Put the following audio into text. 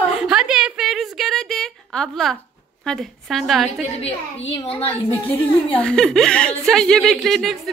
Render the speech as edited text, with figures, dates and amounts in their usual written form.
Hadi Efe, Rüzgar hadi. Abla hadi sen de artık. Yemekleri bir yiyeyim, onlar yemekleri yiyeyim yalnız. Sen yemeklerin hepsini.